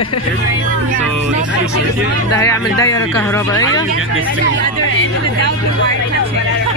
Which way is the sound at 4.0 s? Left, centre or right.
Right.